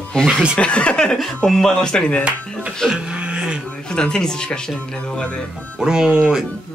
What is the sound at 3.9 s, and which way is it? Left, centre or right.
Speech, centre.